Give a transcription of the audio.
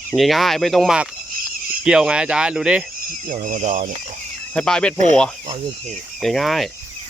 ง่ายๆไม่ต้องหมัก เกี่ยวไงอาจารย์ดูดิ เกี่ยวธรรมดาเนี่ย ให้ปลายเบ็ดโผล่เหรอ ปลาเบ็ดโผล่ ง่ายๆ